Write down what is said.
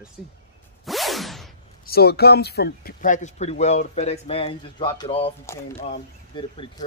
Let's see. So it comes from packaged pretty well. The FedEx man, he just dropped it off. He came, did it pretty